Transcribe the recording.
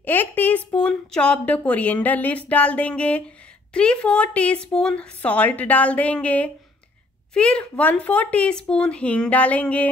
1 teaspoon chopped coriander leaves डाल देंगे, 3/4 teaspoon salt डाल देंगे, फिर 1/4 टीस्पून हींग डालेंगे।